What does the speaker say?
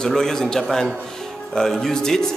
The lawyers in Japan used it.